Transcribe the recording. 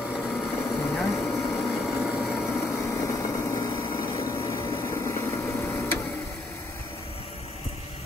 Zmieniaj.